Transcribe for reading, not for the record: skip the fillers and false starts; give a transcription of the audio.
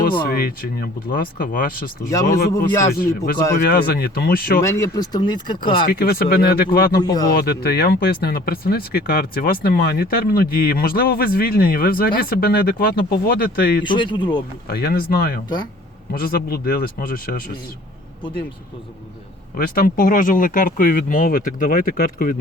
Посвідчення, будь ласка, ваше службове Я вам не зобов'язаний посвідчення. Ви показувати. зобов'язані, тому що У мене є представницька карточка. оскільки ви себе я вам неадекватно поясню. поводите, я вам пояснив, на представницькій картці у вас немає ні терміну дії, можливо, ви звільнені, ви взагалі Так? себе неадекватно поводите і тут. І що я тут роблю? А я не знаю. Так? Може, заблудились, може, ще щось. Подивимося, хто заблудився. Ви ж там погрожували карткою відмови, так давайте картку відмови.